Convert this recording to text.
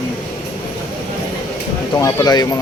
Ito nga pala yung mga